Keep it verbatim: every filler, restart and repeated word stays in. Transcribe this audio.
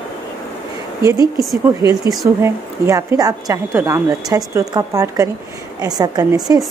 यदि किसी को हेल्थ इशू है या फिर आप चाहें तो राम रक्षा स्तोत्र का पाठ करें। ऐसा करने से।